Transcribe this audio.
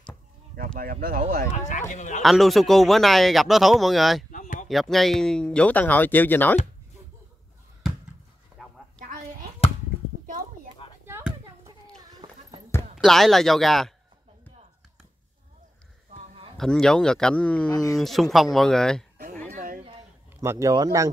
Gặp đối thủ rồi. Anh Lưu Suku bữa nay gặp đối thủ mọi người. Gặp ngay Vũ Tăng Hội chịu gì nổi. Lại là giò gà. Anh Vũ ngực ảnh xung phong mọi người. Mặc dù anh đang.